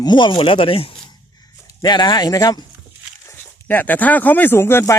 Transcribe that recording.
มั่วไปหมดแล้วตอนนี้ เนี่ยนะฮะเห็นไหมครับ เนี่ยแต่ถ้าเขาไม่สูงเกินไป